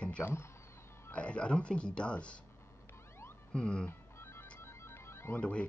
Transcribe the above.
Can jump? I don't think he does. I wonder where he